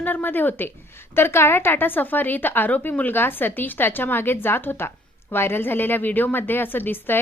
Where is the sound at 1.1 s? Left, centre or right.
Left.